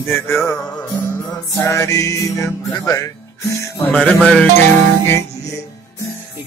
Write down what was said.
दो सारी उम्र भर मर मर के।